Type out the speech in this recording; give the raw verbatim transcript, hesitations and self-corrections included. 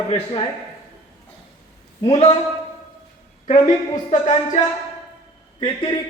प्रश्न आहे. मुलं क्रमिक पुस्तकांच्या व्यतिरिक्त.